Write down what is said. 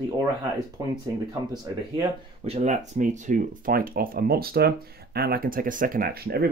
The Aura hat is pointing the compass over here, which allows me to fight off a monster, and I can take a second action.